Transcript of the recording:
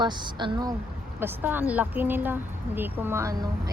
Ano, basta ang laki nila. Hindi ko maano.